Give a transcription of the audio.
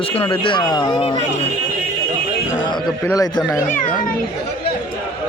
చూసుకున్నట్టయితే ఒక పిల్లలు అయితే ఉన్నాయన్నమాట.